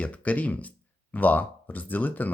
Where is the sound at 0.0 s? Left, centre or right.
Left.